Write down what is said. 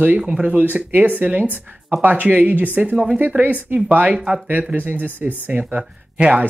Aí, compressores excelentes, a partir aí de 193 e vai até R$ 360.